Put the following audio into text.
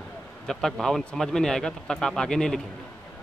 जब तक भाव समझ में नहीं आएगा तब तक आप आगे नहीं लिखेंगे।